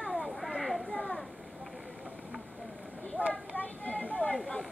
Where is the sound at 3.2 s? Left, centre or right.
Left.